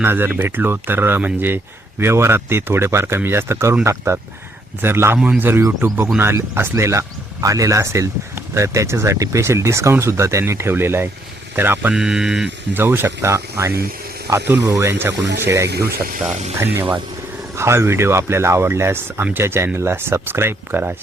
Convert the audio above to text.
जर भेटलो तर म्हणजे व्यवहारात ते थोडेफार कमी जास्त करून टाकतात. जर लांबून जर यूट्यूब बघून आलेला असेल तर त्याच्यासाठी स्पेशल डिस्काउंटसुद्धा त्यांनी ठेवलेला आहे. तर आपण जाऊ शकता आणि अतुल भाऊ यांच्याकडून शेळ्या घेऊ शकता. धन्यवाद. हा व्हिडिओ आपल्याला आवडल्यास आमच्या चॅनलला सबस्क्राईब करा.